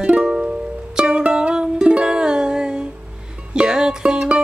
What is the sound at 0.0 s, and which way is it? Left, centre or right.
Music, centre.